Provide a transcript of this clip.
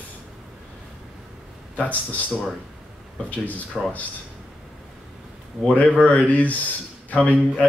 That's the story of Jesus Christ. Whatever it is coming at